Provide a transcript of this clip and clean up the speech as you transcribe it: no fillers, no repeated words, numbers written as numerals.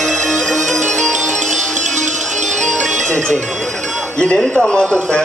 ಛೇ ಛೇ, ಇದೆಂತ ಮಾತು ಸರ್?